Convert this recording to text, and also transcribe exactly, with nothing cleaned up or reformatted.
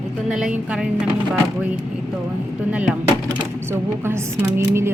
Ito na lang yung karne namin baboy. Ito, ito na lang. So bukas mamimili.